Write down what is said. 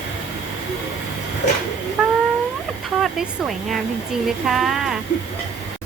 ป๊าดทอดได้สวยงามจริงๆเลยค่ะ